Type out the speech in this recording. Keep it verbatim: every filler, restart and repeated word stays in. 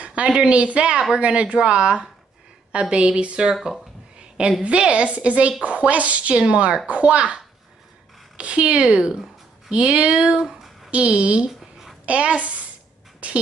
Underneath that, we're gonna draw a baby circle. And this is a question mark. Qua. Q U E S.